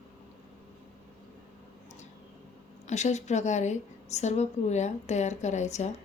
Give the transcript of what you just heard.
अशाच प्रकारे सर्व पोळ्या तयार करायच्या.